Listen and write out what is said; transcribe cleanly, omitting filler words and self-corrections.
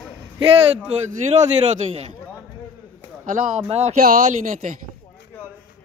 ایہہ 0-0 توں ہی ہے۔ ہلا، میں آکھیا آل ہی نیں تے۔